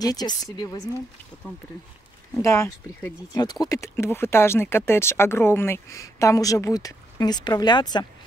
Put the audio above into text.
Дети себе возьму, потом Да. Приходить. Вот купит двухэтажный коттедж огромный, там уже будет не справляться.